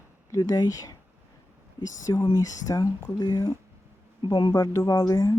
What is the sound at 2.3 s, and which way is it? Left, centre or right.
Speech, left.